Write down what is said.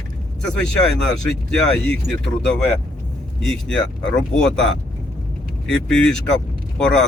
Це звичайне життя, їхнє трудове, їхня робота. І півішка пора.